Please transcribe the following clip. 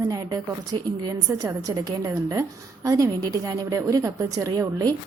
അതിനായിട്ട് കുറച്ച് ഇൻഗ്രീഡിയൻസ് ചതച്ചെടുക്കേണ്ടതുണ്ട്. അതിന് വേണ്ടിയിട്ട് ഞാനിവിടെ 1 കപ്പ് ചെറിയ ഉള്ളി,